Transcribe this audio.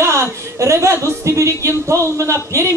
Реве дусти бюрік Єнтолмена.